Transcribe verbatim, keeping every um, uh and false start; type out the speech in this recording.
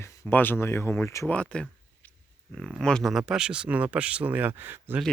Бажано його мульчувати. Можна на перший, ну, на перший сезон я взагалі.